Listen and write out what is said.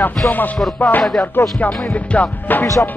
Εαυτό μας σκορπάμε διαρκώς και αμήλικτα. Πίσω από